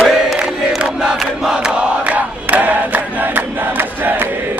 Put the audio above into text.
واللي نمنا في المضاجع قال إحنا نمنا ما اشترينا.